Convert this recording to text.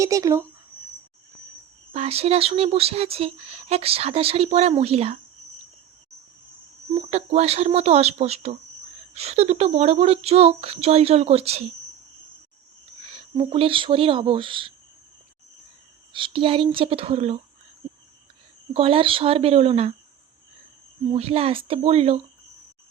দেখল পাশের আসনে বসে আছে এক সাদা শাড়ি পরা মহিলা। মুখটা কুয়াশার মতো অস্পষ্ট, শুধু দুটো বড় বড় চোখ জ্বলজ্বল করছে। মুকুলের শরীর অবশ। স্টিয়ারিং চেপে ধরল, গলার স্বর বেরোলো না। মহিলা আসতে বলল,